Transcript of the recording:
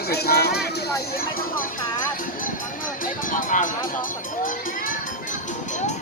ให้มีรอยยิ้มไม่ต้องมองฟ้าน้องหนึ่งไม่ต้องมองฟ้ามองศัตรู